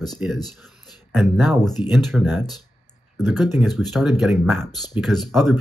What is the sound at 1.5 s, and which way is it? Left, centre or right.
Speech, centre.